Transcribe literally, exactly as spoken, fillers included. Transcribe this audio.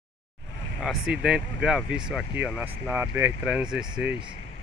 Acidente gravíssimo aqui, ó, na, na B R trezentos e dezesseis.